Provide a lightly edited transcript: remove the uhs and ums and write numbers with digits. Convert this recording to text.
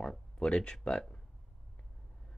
More footage, but.